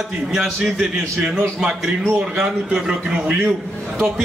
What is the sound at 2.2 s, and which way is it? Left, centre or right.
Speech, centre.